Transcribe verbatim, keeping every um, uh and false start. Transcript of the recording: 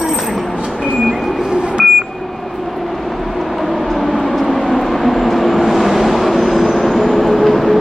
(no speech)